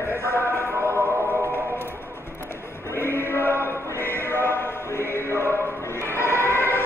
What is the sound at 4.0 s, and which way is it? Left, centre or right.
Music, left.